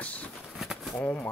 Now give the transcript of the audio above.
Oh my.